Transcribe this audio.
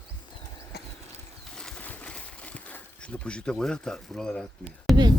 Şunu da poşete koyak da buralara atmıyor. Evet.